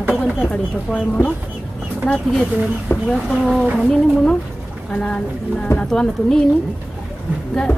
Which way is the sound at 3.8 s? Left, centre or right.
Centre.